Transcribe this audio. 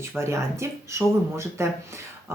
Варіантів, що ви можете.